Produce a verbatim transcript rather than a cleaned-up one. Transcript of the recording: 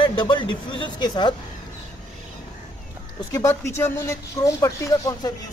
Double diffusers के साथ। उसके बाद पीछे हम लोगों ने क्रोम पट्टी का कॉन्सेप्ट यूज।